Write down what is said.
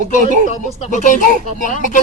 Magkano? Tapos Magkano? Naka-video ka pa.